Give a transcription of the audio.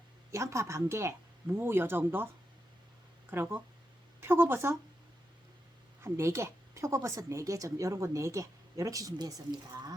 양파 반 개, 무 요 정도, 그리고 표고버섯 한 4개, 표고버섯 4개 정도, 요런 거 4개 요렇게 준비했습니다.